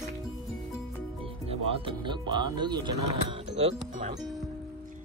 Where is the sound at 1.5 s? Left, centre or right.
Right.